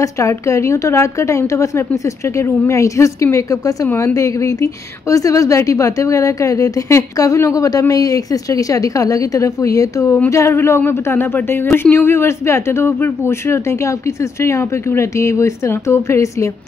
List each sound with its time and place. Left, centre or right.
0.0 s a woman's voice: left